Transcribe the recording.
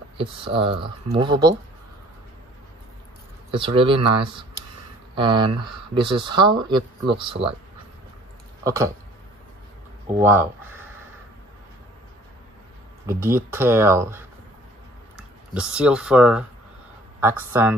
It's movable. It's really nice, and this is how it looks like. Okay, wow, the detail, the silver accent.